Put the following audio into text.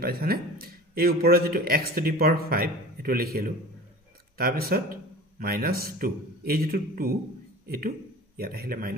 পাইছানে? এই ওপৰৰ যিটো x to the power 5, এইটো লিখিলোঁ। তাৰপিছত মাইনাছ 2, এই যিটো 2, এইটো ইয়াত আহিলে মাইনাছ।